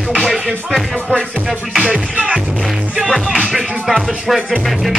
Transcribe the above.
Awake and stay embracing every state. Break these bitches down to shreds and making.